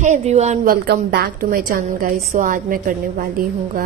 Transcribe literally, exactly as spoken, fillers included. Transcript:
Hey everyone, welcome back to my channel guys. So आज मैं करने वाली हूँ।